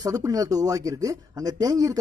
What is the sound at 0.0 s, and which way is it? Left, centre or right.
Speech, right.